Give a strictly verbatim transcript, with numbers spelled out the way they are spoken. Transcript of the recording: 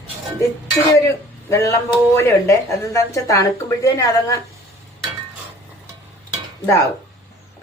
ഇത് ഇച്ചിരി ഒരു വെള്ളം പോലെ ഉണ്ട്. അതെന്താണെന്ന് വെച്ചാൽ തണുക്കുമ്പോഴത്തേനും അതങ്ങ് ഇതാവും.